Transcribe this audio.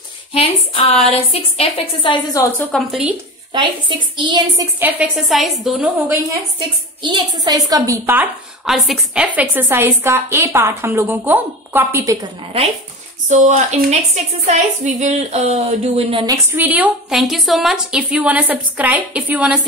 Hence our 6F exercise is also complete, right? 6E and 6F exercise दोनों हो गई हैं। 6E exercise का B part और 6F exercise का A part हम लोगों को कॉपी पे करना है, right? So in next exercise we will do in the next video. Thank you so much. If you want to subscribe, if you want to see